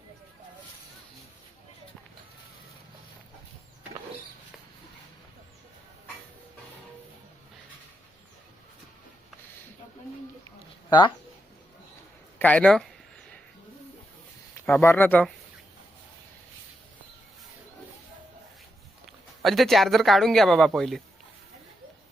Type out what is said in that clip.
हा काय ना? हा, भर ना तर. अरे, ते चार्जर काढून घ्या बाबा पहिले.